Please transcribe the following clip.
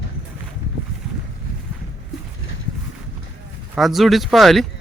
आज जोडीच पाहिली.